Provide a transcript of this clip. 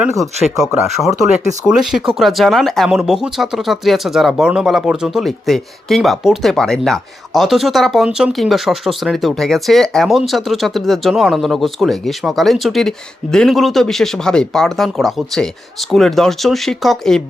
শিক্ষকরা। শহরতলি একটি স্কুলের শিক্ষকরা জানান, এমন বহু ছাত্রছাত্রী আছে যারা বর্ণমালা পর্যন্ত লিখতে কিংবা পড়তে পারেন না, অথচ তারা পঞ্চম কিংবা ষষ্ঠ শ্রেণীতে উঠে গেছে। এমন ছাত্রছাত্রীদের জন্য আনন্দনগর স্কুলে গ্রীষ্মকালীন ছুটির দিনগুলোতে বিশেষভাবে পাঠদান করা হচ্ছে। স্কুলের 10 জন শিক্ষক এই